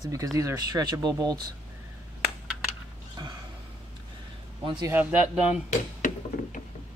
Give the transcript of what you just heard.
Because these are stretchable bolts. Once you have that done,